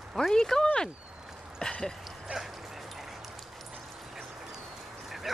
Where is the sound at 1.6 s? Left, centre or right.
Centre.